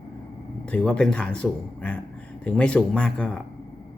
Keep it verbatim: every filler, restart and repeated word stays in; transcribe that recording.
ถือว่าเป็นฐานสูงนะถึงไม่สูงมากก็